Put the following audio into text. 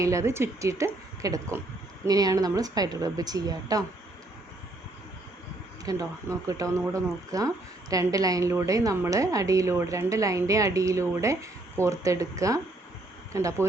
അത് ചുറ്റിയിട്ട് കിടക്കും. ഇങ്ങനെയാണ് നമ്മൾ സ്പൈഡർ വെബ് ചെയ്യുക കേട്ടോ. കണ്ടോ, നോക്കിട്ടോ, ഒന്നുകൂടെ നോക്കുക. രണ്ട് ലൈനിലൂടെ നമ്മൾ അടിയിലൂടെ, രണ്ട് ലൈനിന്റെ അടിയിലൂടെ കോർത്തെടുക്കുക. കണ്ടോ? അപ്പോൾ.